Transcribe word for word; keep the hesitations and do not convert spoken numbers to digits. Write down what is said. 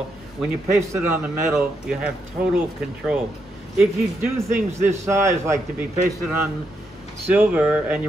When you paste it on the metal, you have total control. If you do things this size, like to be pasted on silver, and you